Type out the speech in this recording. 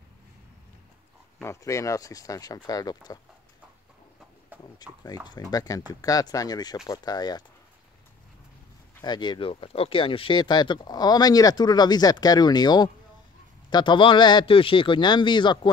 Na, a tréner asszisztensem feldobta. Itt van, bekentük kátránnyal is a patáját. Egyéb dolgokat. Oké, anyu, sétáljatok. Amennyire tudod a vizet kerülni, jó? Tehát ha van lehetőség, hogy nem víz, akkor